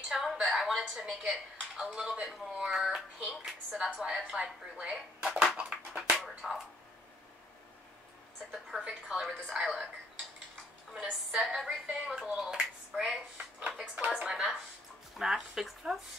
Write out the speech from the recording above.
Tone, but I wanted to make it a little bit more pink, so that's why I applied Brulee over top. It's like the perfect color with this eye look. I'm gonna set everything with a little spray, little Fix Plus, my MAC. MAC Fix Plus?